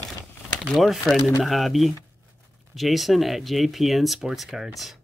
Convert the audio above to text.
Your friend in the hobby, Jason at JPN Sports Cards.